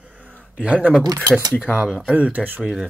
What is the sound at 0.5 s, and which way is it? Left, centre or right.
Speech, centre.